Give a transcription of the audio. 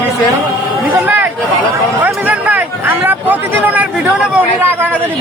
মিজান ভাই, ওই মিজান ভাই, আমরা প্রতিদিন ওনার ভিডিও নেবো, উনি রাগ হয় না।